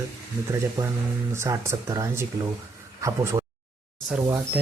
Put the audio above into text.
मित्राच्या पण 60, 70, 80 किलो हापूस होत. सर्व.